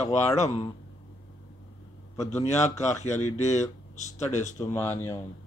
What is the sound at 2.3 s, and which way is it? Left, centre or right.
Speech, left.